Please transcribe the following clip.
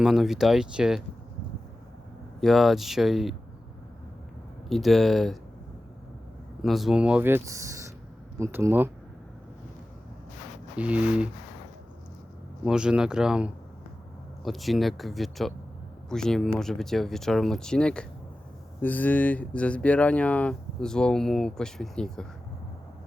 Mano, witajcie. Ja dzisiaj idę na złomowiec. No to mo. I może nagram odcinek później może będzie wieczorem odcinek ze zbierania złomu po śmietnikach.